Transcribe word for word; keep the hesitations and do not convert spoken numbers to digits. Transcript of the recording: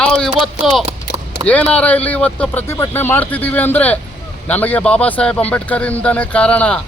ನಾವು ಇವತ್ತು ಏನಾರ ಇಲ್ಲಿ ಇವತ್ತು ಪ್ರತಿಭಟನೆ ಮಾಡ್ತಿದ್ದೀವಿ ಅಂದರೆ ನಮಗೆ ಬಾಬಾ ಸಾಹೇಬ್ ಅಂಬೇಡ್ಕರಿಂದನೇ ಕಾರಣ.